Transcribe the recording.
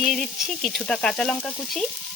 দিয়ে দিচ্ছি কিছুটা কাঁচা লঙ্কা কুচি।